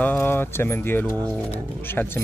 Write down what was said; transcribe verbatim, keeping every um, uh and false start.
الثمن ديالو شحال الثمن؟